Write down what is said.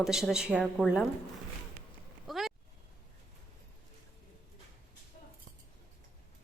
তোমাদের সাথে শেয়ার করলাম।